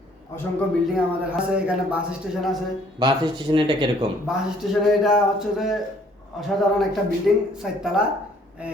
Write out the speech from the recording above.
অসংখ্য বিল্ডিং আমাদের আছে। এখানে বাস স্টেশন আছে। বাস স্টেশন এটা কিরকম? বাস স্টেশনে এটা হচ্ছে যে অসাধারণ একটা বিল্ডিং, চারতলা।